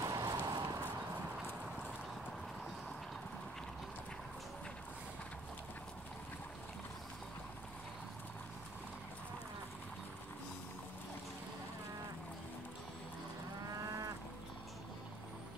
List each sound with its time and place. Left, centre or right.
0.0 s a sound: right
1.4 s clip-clop: centre
13.7 s cattle: right